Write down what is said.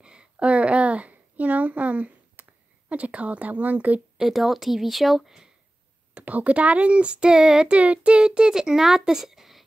Or, you know, what you call it, that one good adult TV show? The Polka Dottons? Not this.